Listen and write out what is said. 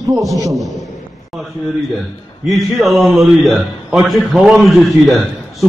Kutlu olsun inşallah. Bahçeleriyle, yeşil alanlarıyla, açık hava müzesiyle,